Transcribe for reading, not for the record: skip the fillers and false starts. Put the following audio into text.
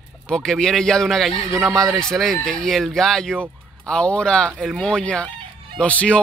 Porque viene ya de una madre excelente. Y el gallo, ahora el moña, los hijos.